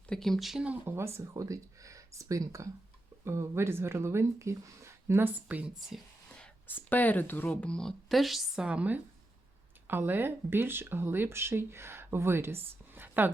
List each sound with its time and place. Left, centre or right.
0.1 s speech: centre
0.9 s speech: right
1.3 s speech: right
3.2 s speech: right
5.5 s speech: right
6.2 s whispering: centre
6.7 s speech: left; by 8.6 s centre
8.6 s speech: centre
9.8 s speech: right